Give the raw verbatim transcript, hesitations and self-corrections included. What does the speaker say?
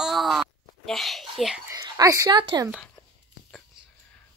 Oh. Yeah, yeah. I shot him.